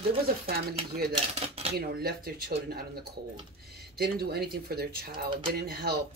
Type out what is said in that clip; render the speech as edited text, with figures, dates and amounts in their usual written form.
There was a family here that, you know, left their children out in the cold. Didn't do anything for their child. Didn't help.